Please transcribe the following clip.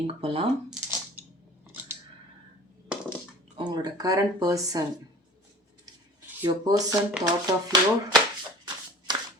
போகலாம். உங்களோட current person, your person thought of your.